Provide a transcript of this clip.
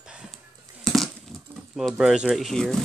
My little brother's right here.